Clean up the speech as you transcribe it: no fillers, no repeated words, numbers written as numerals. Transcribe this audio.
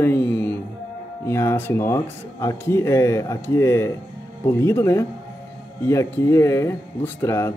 Em aço inox. Aqui é polido, né? E aqui é lustrado.